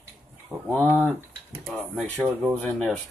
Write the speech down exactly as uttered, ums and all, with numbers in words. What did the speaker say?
Put one, uh, make sure it goes in there.